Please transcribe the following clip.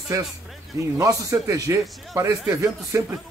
Vocês em nosso CTG para este evento sempre.